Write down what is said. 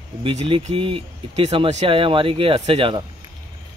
बिजली की इतनी समस्या है हमारी कि हद से ज़्यादा।